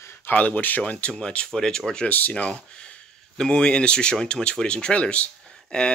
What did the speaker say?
Hollywood showing too much footage, or just, you know, the movie industry showing too much footage in trailers.